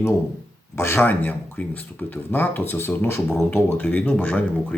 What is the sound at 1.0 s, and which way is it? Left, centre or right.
Speech, left.